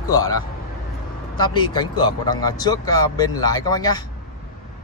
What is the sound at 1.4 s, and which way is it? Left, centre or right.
Speech, centre.